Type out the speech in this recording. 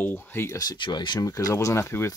Heater situation because I wasn't happy with